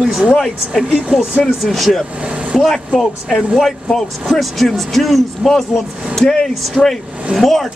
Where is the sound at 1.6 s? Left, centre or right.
Centre.